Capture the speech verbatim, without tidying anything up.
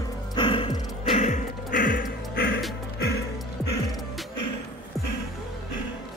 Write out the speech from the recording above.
(no speech)